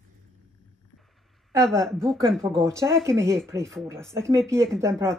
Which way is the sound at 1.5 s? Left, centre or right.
Centre.